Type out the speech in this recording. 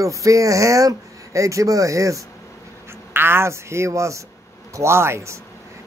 Fear him, it was his as he was quiet.